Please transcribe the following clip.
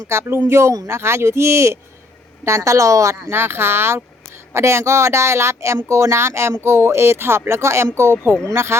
กับลุงยงนะคะ อยู่ที่ ด่านตลอดนะคะ ป้าแดงก็ได้รับแอมโกน้ำแอมโกเอท็อปแล้วก็แอมโกผงนะคะ